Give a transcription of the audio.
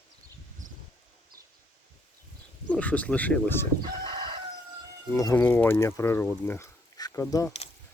Ну, щось лишилося. Нормування природне. Шкода.